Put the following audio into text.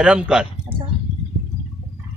شرم کر۔ اچھا۔